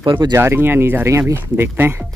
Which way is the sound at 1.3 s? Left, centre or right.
Right.